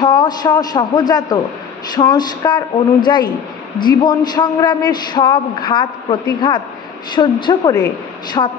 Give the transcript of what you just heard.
স্ব স্ব সহজাত সংস্কার অনুযায়ী জীবন সংগ্রামের সব ঘাত প্রতিঘাত সহ্য করে।